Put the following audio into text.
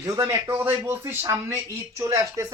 যেহেতু আমি একটা কথাই বলছি, সামনে ঈদ চলে আসতেছে।